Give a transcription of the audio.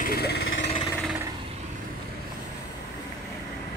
ഇല്ല.